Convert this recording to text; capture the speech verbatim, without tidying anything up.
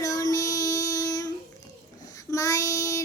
মায়ের।